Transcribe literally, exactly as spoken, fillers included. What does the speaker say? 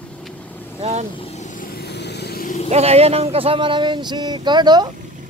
Yan. Guys, ayan ang kasama namin si Cardo.